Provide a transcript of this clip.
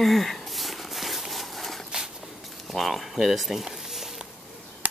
Wow, look at this thing.